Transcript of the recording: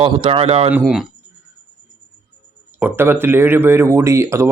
തആല അൻഹും ഒട്ടകത്തിൽ 7 പേര് കൂടി. അത്.